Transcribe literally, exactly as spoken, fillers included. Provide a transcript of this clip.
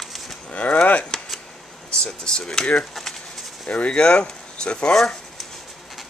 All right, let's set this over here. There we go. So far.